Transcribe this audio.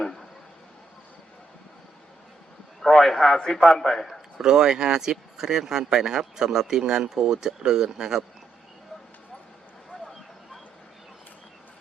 150ผ่านไป 150คะแนนผ่านไปนะครับสำหรับทีมงานโพเจริญนะครับ